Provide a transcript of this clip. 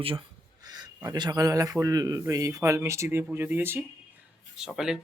পুজো। মাকে সকালবেলা ফুল, ওই ফল মিষ্টি দিয়ে পুজো দিয়েছি সকালের।